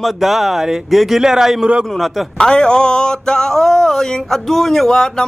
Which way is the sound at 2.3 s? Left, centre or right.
Centre.